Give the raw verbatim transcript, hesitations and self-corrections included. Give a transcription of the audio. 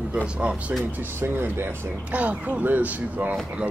Who does um singing, teach singing and dancing. Oh, cool. Liz, she's um another.